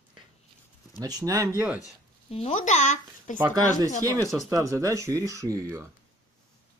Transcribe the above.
Начинаем делать. Ну да. По каждой схеме составь задачу и реши ее.